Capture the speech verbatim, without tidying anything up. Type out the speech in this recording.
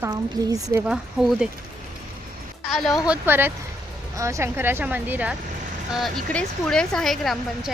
काम प्लीज देवा होऊ दे. आलो आहोत परत अ, शंकराच्या मंदिरात. अ, इकडेच पुढेच आहे ग्रामपंचायत.